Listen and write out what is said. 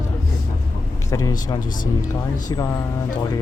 기다리는 시간도 있으니까 1시간 더.